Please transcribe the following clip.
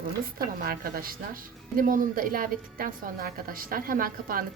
Tamam arkadaşlar. Limonunu da ilave ettikten sonra arkadaşlar hemen kapağını